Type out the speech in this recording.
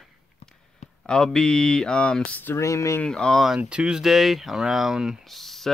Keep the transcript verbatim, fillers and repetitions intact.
I'll be um, streaming on Tuesday around seven.